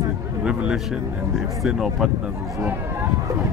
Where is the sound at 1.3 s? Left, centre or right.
Centre.